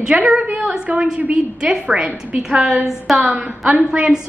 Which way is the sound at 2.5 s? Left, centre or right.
Right.